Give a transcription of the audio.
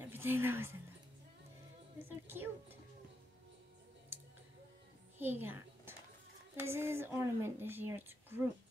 Everything that was in them. They're so cute. He got, this is his ornament this year. It's Groot.